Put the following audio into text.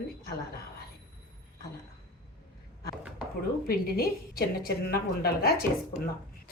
అలా రావాలి. అలా ఇప్పుడు పిండిని చిన్న చిన్న ఉండలుగా చేసుకుందాం.